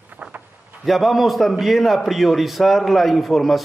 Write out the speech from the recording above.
Llamamos también a priorizar la información.